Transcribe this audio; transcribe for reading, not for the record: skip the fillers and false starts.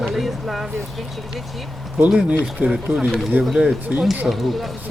Ale jest dla, wiesz, większych dzieci. Коли на їх території з'являється інша група,